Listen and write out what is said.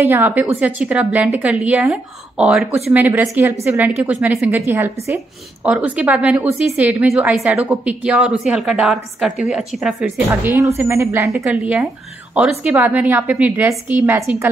यहाँ पे उसे अच्छी तरह ब्लेंड कर लिया है और कुछ मैंने ब्रश की हेल्प से ब्लेंड किया, कुछ मैंने फिंगर की हेल्प से। और उसके बाद मैंने उसी शेड में जो आई शैडो को पिक किया और उसे हल्का डार्क करते हुए अच्छी तरह फिर से अगेन उसे मैंने ब्लेंड कर लिया है। और उसके बाद मैंने यहाँ पे अपनी ड्रेस की मैचिंग का